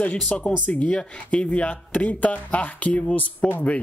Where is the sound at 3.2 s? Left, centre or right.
Left.